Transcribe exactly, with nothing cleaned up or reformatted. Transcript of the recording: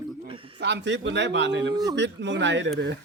สามสิบคนได้บาทนี่แหละมันสิพิษมองไหนเดี๋ยวเดี๋ยว.